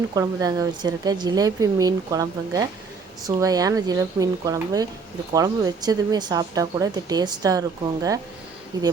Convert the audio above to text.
குழம்பு தாங்க வச்சுருக்கேன். ஜிலேபி மீன் குழம்புங்க. சுவையான ஜிலேபி மீன் குழம்பு. இது குழம்பு வச்சதுமே சாப்பிட்டா கூட இது டேஸ்ட்டாக இருக்குங்க. இது.